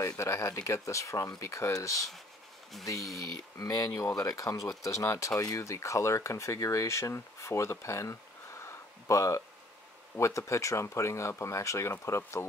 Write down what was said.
That I had to get this from because the manual that it comes with does not tell you the color configuration for the pen, but with the picture I'm putting up, I'm actually going to put up the